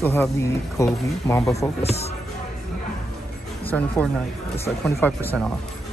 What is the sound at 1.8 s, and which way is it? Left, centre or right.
Speech, centre.